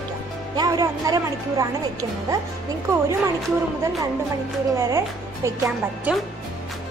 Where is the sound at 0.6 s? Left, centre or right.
Centre.